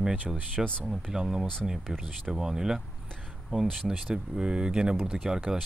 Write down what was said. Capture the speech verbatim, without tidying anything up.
Çalışacağız. Onun planlamasını yapıyoruz işte Banu'yla. Onun dışında işte e, gene buradaki arkadaşlar.